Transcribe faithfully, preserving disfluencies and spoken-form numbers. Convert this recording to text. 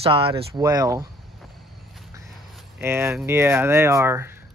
Side as well. And yeah, they are.